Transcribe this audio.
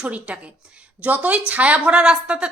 শরীরটাকে। যতই ছায়া ভরা রাস্তাতে।